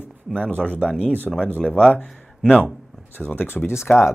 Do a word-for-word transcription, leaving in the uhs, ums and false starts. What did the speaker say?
né, nos ajudar nisso, não vai nos levar? Não, vocês vão ter que subir de escada.